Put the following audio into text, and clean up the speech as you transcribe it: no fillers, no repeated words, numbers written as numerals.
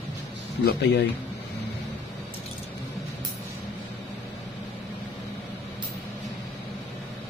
Lŏ tayay.